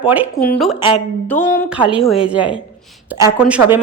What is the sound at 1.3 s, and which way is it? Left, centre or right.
Speech, left.